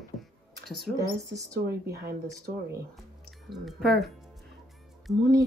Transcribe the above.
Just rules. That's the story behind the story. Per. Mooney.